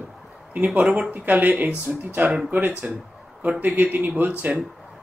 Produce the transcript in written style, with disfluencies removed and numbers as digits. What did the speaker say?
তিনি পরবর্তীকালে এই স্মৃতিচারণ করেছেন। করতে গিয়ে তিনি বলছেন,